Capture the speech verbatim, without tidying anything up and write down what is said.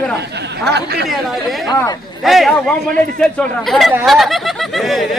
ஆ, கூட்டணியாடா இது? ஆ, ஏய், உன் முன்னாடி சேர்த்து சொல்றாங்க.